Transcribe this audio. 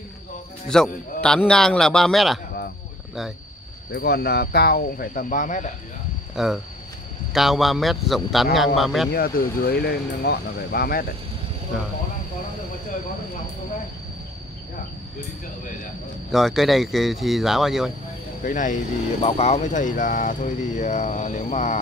Rộng tán ngang là 3 mét à? Vâng. Đây. Thế còn cao cũng phải tầm 3 mét ạ. Cao 3 mét, rộng tán ngang 3 mét. Tính từ dưới lên ngọn là phải 3 mét đấy. Rồi. Rồi cây này thì giá bao nhiêu anh? Cây này thì báo cáo với thầy là thôi thì nếu mà.